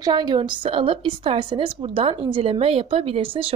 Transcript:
Ekran görüntüsü alıp isterseniz buradan inceleme yapabilirsiniz.